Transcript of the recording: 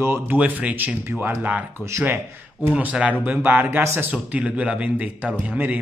Due frecce in più all'arco, cioè uno sarà Ruben Vargas, Sottil 2 la vendetta lo chiameremo.